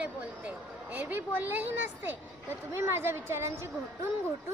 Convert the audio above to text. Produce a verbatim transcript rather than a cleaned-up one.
बोलते. एरवी बोललेही नसते तर तुम्ही माझ्या विचारांची घोटून घोटून.